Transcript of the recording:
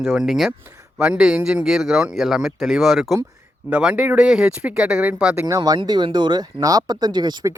வண்டிங்க. வண்டி இன்ஜின், கீர், கிரவுண்ட் எல்லாமே தெளிவாக இருக்கும். இந்த வண்டியினுடைய ஹெச்பி கேட்டகரின்னு பார்த்தீங்கன்னா வண்டி வந்து ஒரு 45 ஹெச்பி.